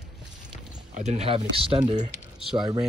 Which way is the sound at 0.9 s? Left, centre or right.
Right.